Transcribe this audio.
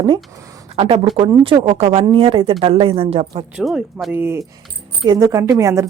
అంటే అప్పుడు కొంచెం ఒక 1 ఇయర్ అయితే డల్ అయిందని చెప్పచ్చు. మరి ఎందుకంటే మీ అందరికి.